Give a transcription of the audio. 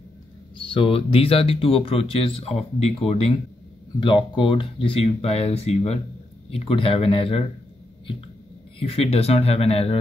So these are the two approaches of decoding block code received by a receiver. It could have an error. If it does not have an error,